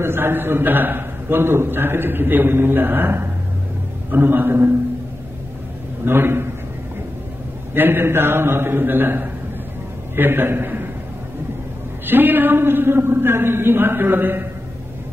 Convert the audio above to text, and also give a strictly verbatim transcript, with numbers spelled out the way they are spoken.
ಸಾಧಿಸುವಂತಹ ಒಂದು ಚಾಕಚಕ್ಯತೆ ಅವರಿಲ್ಲ ಅನ್ನೋ ಮಾತನ್ನು ನೋಡಿ ಎಂತೆಂತಹ ಮಾತುಗಳನ್ನೆಲ್ಲ ಹೇಳ್ತಾರೆ. ಶ್ರೀರಾಮಕೃಷ್ಣರ ಕುರಿತಾಗಿ ಈ ಮಾತು ಹೇಳದೆ.